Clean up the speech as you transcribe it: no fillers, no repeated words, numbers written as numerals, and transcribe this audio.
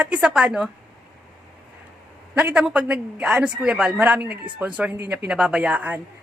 At isa pa, no, nakita mo pag nag, ano si Kuya Val, maraming nag-sponsor, hindi niya pinababayaan.